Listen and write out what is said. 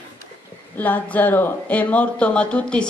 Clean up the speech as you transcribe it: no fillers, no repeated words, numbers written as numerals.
Lazzaro è morto, ma tutti